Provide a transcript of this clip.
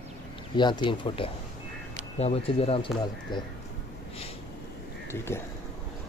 यहाँ 3 फुट है, यहाँ बच्चे भी आराम से नहा सकते हैं, ठीक है।